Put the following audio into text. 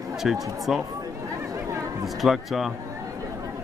Church itself, the structure.